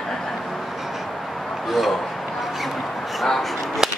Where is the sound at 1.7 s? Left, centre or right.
Centre.